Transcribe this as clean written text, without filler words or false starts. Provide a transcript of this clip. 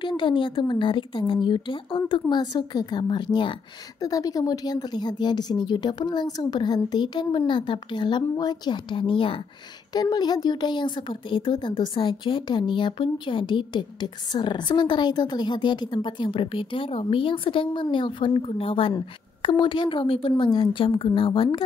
Dan Dania tuh menarik tangan Yuda untuk masuk ke kamarnya. Tetapi kemudian terlihat ya di sini Yuda pun langsung berhenti dan menatap dalam wajah Dania. Dan melihat Yuda yang seperti itu tentu saja Dania pun jadi deg-deg ser. Sementara itu terlihat ya di tempat yang berbeda Romi yang sedang menelpon Gunawan. Kemudian Romi pun mengancam Gunawan.